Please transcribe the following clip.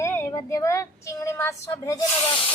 এবার দেবো চিংড়ি মাছ সব ভেজে নেবো।